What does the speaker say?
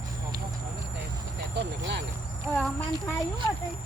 ออกของตั้งแต่ต้นข้างล่างอ่ะ เออมันทายอยู่แต่